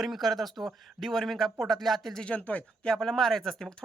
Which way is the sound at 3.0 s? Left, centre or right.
Centre.